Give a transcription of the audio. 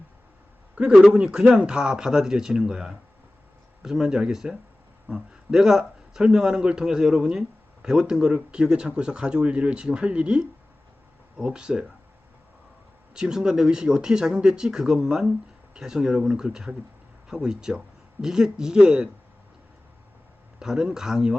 그러니까 여러분이 그냥 다 받아들여지는 거야. 무슨 말인지 알겠어요? 내가 설명하는 걸 통해서 여러분이 배웠던 거를 기억에 참고해서 가져올 일을 지금 할 일이 없어요. 지금 순간 내 의식이 어떻게 작용됐지? 그것만 계속 여러분은 그렇게 하고 있죠. 이게 다른 강의와